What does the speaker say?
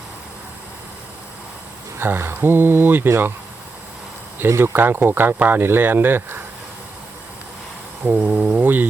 หูยพี่น้อง เห็นอยู่กลางโคกกลางป่านี่แลนเด้อ โอ้ย